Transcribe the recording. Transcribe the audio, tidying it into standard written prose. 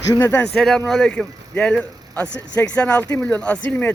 Cümleten selamünaleyküm. Değerli 86 milyon asil.